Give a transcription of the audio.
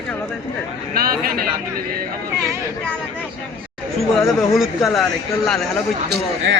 না, খাই নাই, আঞ্জলি দিয়ে খাবো। শুভ দাদা হলুদ কালার, একটা লাল কালার করতে। হ্যাঁ।